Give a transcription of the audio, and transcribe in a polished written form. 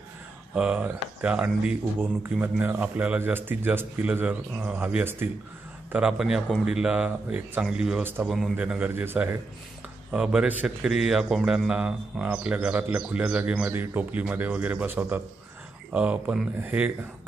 त्या अंडी उबवणुकीमधनं आपल्याला जास्तीत जास्त पिलं जर हवी असतील तर आपण या कोंबडीला एक चांगली व्यवस्था बनवून देणं गरजेचं आहे. बरेच शेतकरी या कोंबड्यांना आपल्या घरातल्या खुल्या जागेमध्ये टोपलीमध्ये वगैरे बसवतात, पण हे.